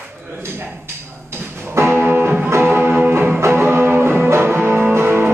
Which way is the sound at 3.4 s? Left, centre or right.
Right.